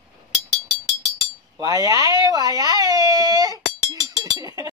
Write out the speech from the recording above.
Wayahe, wayahe.